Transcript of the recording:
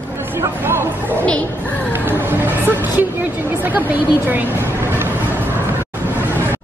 Me. So cute, your drink is like a baby drink.